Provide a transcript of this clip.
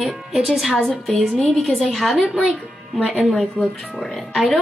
It just hasn't fazed me because I haven't like went and like looked for it. I don't